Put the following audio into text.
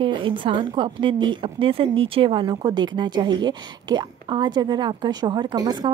इंसान को अपने से नीचे वालों को देखना चाहिए कि आज अगर आपका शौहर कम अज़ कम।